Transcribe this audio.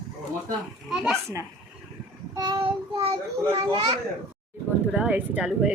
না। বন্ধুরা, এসি চালু হয়ে।